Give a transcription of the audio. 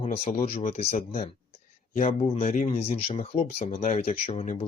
Насолоджуватися днем. Я був на рівні з іншими хлопцями, навіть якщо вони були.